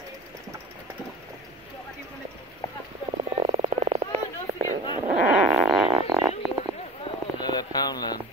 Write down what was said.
Another Poundland.